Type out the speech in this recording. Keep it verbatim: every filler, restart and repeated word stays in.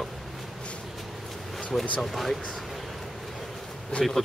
It's where they sell bikes. There's People.